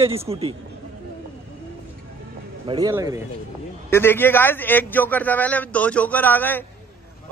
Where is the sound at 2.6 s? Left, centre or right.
Centre.